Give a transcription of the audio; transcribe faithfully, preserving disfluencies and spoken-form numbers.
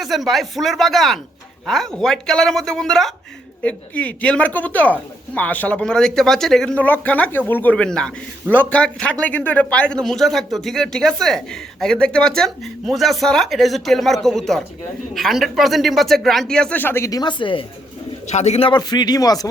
ভাই ফুলের বাগান, হ্যাঁ, হোয়াইট কালারের মধ্যে বন্ধুরা, এ কি টেলমার্ক কবুতর? মাশাআল্লাহ বন্ধুরা দেখতে পাচ্ছেন, এটা কিন্তু লক্ষা না, কেউ ভুল করবেন না। লক্ষা থাকলে কিন্তু এটা পায়ে কিন্তু মোজা থাকতো, ঠিক ঠিক আছে? এখানে দেখতে পাচ্ছেন মোজা ছাড়া এটা হচ্ছে টেলমার্ক কবুতর। হান্ড্রেড পার্সেন্ট ডিম পাচ্ছে, গ্যারান্টি আছে। সাথে কি ডিম আছে? সাথে কিন্তু আবার ফ্রি ডিমও আছে।